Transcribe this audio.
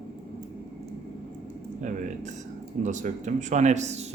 Evet. Bunu da söktüm. Şu an hepsi.